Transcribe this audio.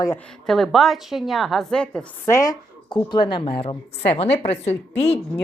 Телебачення, газети, все куплене мером. Все, вони працюють під нього.